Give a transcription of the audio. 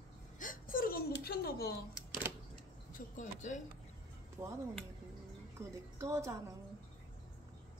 코를 너무 높였나 봐. 잠깐 이제 뭐 하는 거냐고. 그거 내 거잖아.